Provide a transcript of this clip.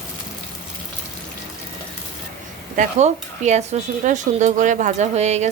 দেখো পেঁয়াজ রসুনটা সুন্দর করে ভাজা হয়ে গেছে।